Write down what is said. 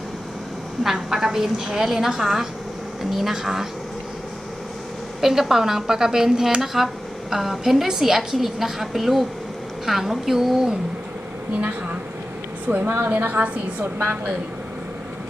หนังปลากระเบนแท้เลยนะคะ อันนี้นะคะ เป็นกระเป๋าหนังปลากระเบนแท้นะคะ paint ด้วยสีอะคริลิกนะคะ เป็นรูปหางนกยูง นี่นะคะ สวยมากเลยนะคะ สีสดมากเลย